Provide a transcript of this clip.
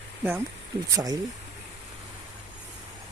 น้ำดูใสเลย